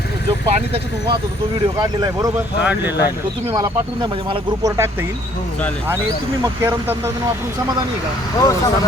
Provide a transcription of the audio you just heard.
जो पाणी त्याच्यातून वाहत होतो तो व्हिडिओ काढलेला आहे, बरोबर? काढलेला आहे. तो तुम्ही मला पाठवून द्या, म्हणजे मला ग्रुपवर टाकता येईल. चालेल. आणि तुम्ही मग केरन तंत्रज्ञान वापरून समाधानी आहे का? हो.